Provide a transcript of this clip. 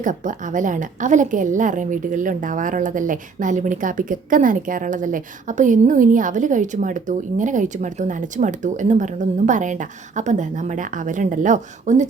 Cup അവലാണ്. അവലൊക്കെ എല്ലാവരുടെയും വീടുകളിൽ ഉണ്ടാവാറുള്ളതല്ലേ, 4 മണി കാപ്പിക്കൊക്കെ നനയ്ക്കാറുള്ളതല്ലേ. അപ്പോൾ എന്നും ഇനി അവൽ കഴിച്ചു മടുത്തു, ഇങ്ങനെ കഴിച്ചു മടുത്തു, നനച്ചു മടുത്തു എന്നും പറഞ്ഞിട്ടൊന്നും പറയണ്ട. അപ്പം എന്താ നമ്മുടെ അവലുണ്ടല്ലോ ഒന്ന്